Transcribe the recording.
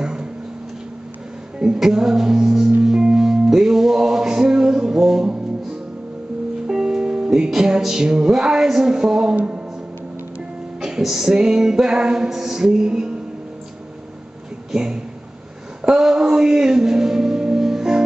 And ghosts, they walk through the walls, they catch your rise and fall, they sing back to sleep again. Oh, you.